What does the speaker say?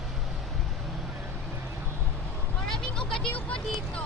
Maraming ugadiw po dito.